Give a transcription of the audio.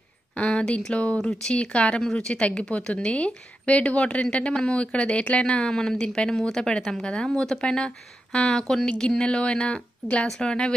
దీంట్లో రుచి, కారం రుచి తగ్గిపోతుంది. వేడి వాటర్ ఏంటంటే మనము ఇక్కడ ఎట్లయినా మనం దీనిపైన మూత పెడతాం కదా, మూత పైన కొన్ని గిన్నెలో అయినా గ్లాస్లో అయినా.